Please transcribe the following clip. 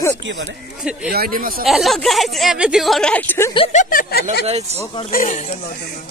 के भने? Hello guys, everything alright? Hello guys.